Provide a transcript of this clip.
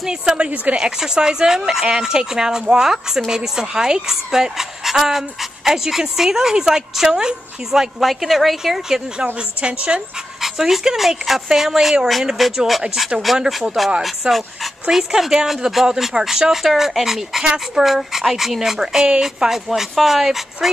Needs somebody who's going to exercise him and take him out on walks and maybe some hikes. But as you can see, though, he's like chilling. He's like liking it right here, getting all his attention. So he's going to make a family or an individual just a wonderful dog. So please come down to the Baldwin Park Shelter and meet Casper, ID number A5153.